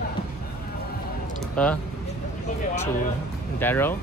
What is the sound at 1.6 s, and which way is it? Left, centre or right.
Speech, centre.